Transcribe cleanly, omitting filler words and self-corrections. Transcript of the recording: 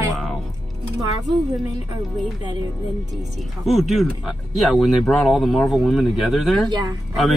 Wow. Marvel women are way better than DC Comics. Ooh, dude, yeah, when they brought all the Marvel women together there? Yeah.